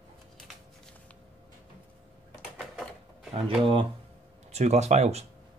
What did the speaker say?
And your two glass vials.